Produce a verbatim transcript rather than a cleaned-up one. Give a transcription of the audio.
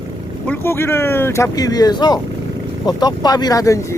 물고기를 잡기 위해서 뭐 떡밥이라든지.